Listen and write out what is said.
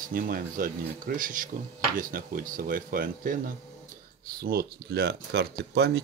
Снимаем заднюю крышечку. Здесь находится Wi-Fi антенна, слот для карты памяти.